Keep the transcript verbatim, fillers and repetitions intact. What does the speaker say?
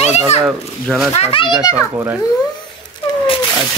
बहुत ज़्यादा जो है ना शादी का शौक हो रहा है। अच्छा।